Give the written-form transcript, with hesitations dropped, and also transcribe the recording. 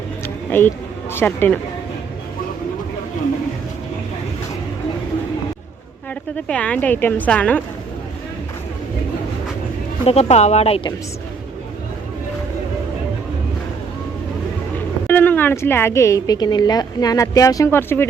ഈ ഷർട്ടിന്. അടുത്തത് pant items ആണ്. ഇതൊക്കെ പാവാട ഐറ്റംസ്. ഇതൊന്നും കാണിച്ച് ലാഗ് ചെയ്യിപ്പിക്കുന്നില്ല. ഞാൻ അത്യാവശ്യം കുറച്ച് വീഡിയോ.